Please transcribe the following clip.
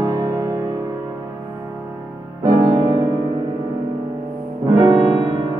(no speech)